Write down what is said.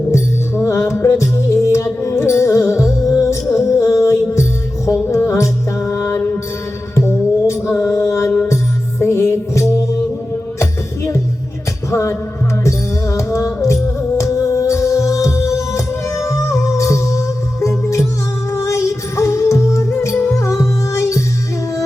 ภาพประเทียด เอ่ยของอาจารย์ โอมอ่านเสกพง เพียง ผัดนา ระนายโอระนาย